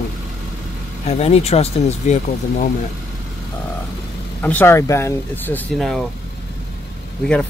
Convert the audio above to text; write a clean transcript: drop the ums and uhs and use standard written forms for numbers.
Have any trust in this vehicle at the moment. I'm sorry, Ben. It's just, you know, we got to